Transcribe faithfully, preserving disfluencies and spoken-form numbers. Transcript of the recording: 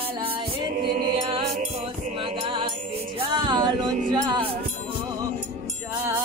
Endlini yakho Simakade njalo njalo.